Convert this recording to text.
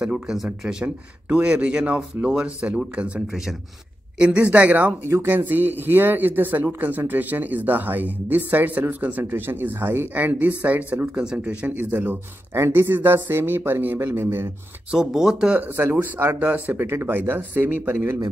Solute concentration to a region of lower solute concentration. In this diagram, you can see here is the solute concentration is the high. This side solute concentration is high and this side solute concentration is the low. And this is the semi-permeable membrane. So both solutes are the separated by the semi-permeable membrane.